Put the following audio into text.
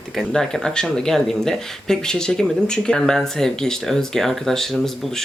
Hani derken akşam da geldiğimde pek bir şey çekemedim. Çünkü ben Sevgi, işte Özge arkadaşlarımız buluşup.